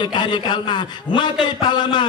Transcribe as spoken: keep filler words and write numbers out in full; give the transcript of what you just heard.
कार्यकालमा उहाँकै पालामा।